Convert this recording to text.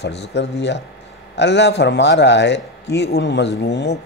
फ़र्ज़ कर दिया। अल्लाह फरमा रहा है कि उन मज़लूमों।